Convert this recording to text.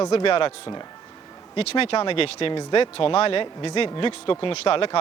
Hazır bir araç sunuyor. İç mekana geçtiğimizde Tonale bizi lüks dokunuşlarla